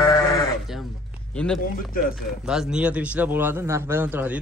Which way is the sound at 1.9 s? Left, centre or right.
Left.